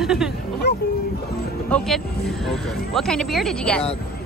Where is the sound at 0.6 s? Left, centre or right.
Left.